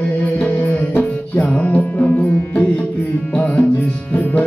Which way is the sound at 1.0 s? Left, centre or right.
Left.